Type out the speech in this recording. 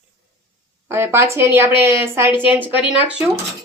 હવે પાછી એની આપણે સાઈડ ચેન્જ કરી નાખશું.